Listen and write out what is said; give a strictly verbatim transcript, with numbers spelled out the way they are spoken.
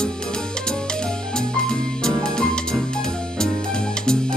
(no speech)